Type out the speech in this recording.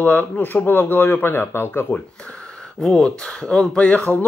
Ну, что было в голове, понятно, алкоголь. Вот, он поехал, но